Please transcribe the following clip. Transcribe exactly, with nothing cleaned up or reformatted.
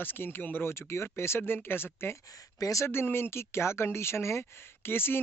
की इनकी उम्र हो चुकी है और पैंसठ दिन कह सकते हैं। पैंसठ दिन में इनकी क्या कंडीशन है, कैसी।